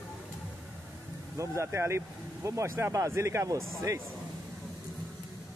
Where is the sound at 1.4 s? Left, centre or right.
Right.